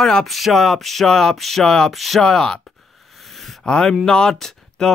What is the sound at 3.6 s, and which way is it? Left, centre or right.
Speech, centre.